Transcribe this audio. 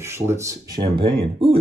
Schlitz champagne. Ooh,